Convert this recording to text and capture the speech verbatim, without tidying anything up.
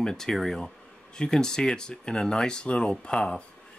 Material. As you can see, it's in a nice little puff.